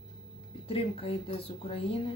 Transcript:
Підтримка йде з України.